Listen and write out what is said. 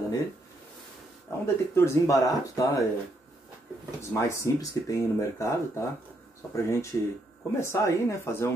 Nele. É um detectorzinho barato, tá? É dos mais simples que tem no mercado, tá? Só pra gente começar aí, né? Fazer